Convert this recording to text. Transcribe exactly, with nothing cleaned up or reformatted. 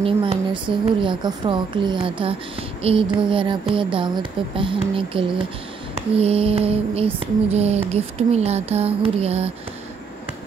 Minor से हुरिया का frock लिया था ईद वगैरह पे या दावत पे पहनने के लिए। ये इस मुझे गिफ्ट मिला था हुरिया।